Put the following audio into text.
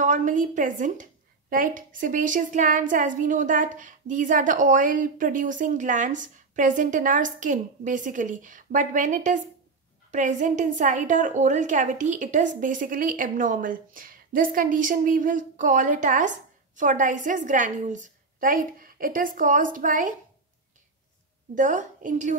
Normally present, right? Sebaceous glands, as we know that these are the oil producing glands present in our skin basically. But when it is present inside our oral cavity, it is basically abnormal. This condition we will call it as Fordyce's granules, right? It is caused by the inclusion.